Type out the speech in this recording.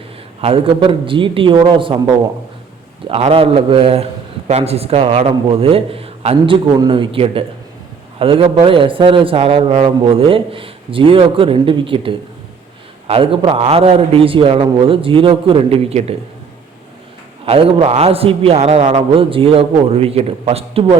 அதுக்கப்புறம் ஜிடியோட ஒரு சம்பவம். ஆர்ஆரில் பிரான்சிஸ்கா ஆடும்போது 5க்கு 1 விக்கெட்டு. அதுக்கப்புறம் எஸ்ஆர்எஸ் ஆர்ஆர் விளாடும்போது 0க்கு 2 விக்கெட்டு. அதுக்கப்புறம் ஆர்ஆர் டிசி விளாடும்போது 0க்கு 2 விக்கெட்டு. அதுக்கப்புறம் ஆர்சிபி ஆர்ஆர் ஆடும்போது 0க்கு 1 விக்கெட்டு. ஃபஸ்ட்டு.